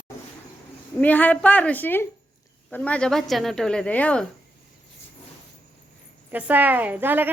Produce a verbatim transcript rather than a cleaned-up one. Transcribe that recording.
मी हाय पारुशी, पण माझ्या भाच्यानं ठेवले ते यावं. कसं आहे, झालं का?